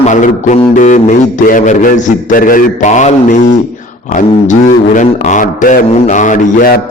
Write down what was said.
மலர்கொண்டு மெய் தேவர்கள் சித்தர்கள் பால் நெய் அஞ்சு உடன் ஆட்ட முன் ஆடிய.